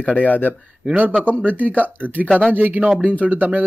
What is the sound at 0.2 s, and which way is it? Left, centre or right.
Speech, left.